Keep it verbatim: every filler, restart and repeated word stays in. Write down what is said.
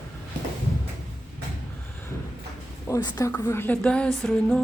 Ось так виглядає зруйнована.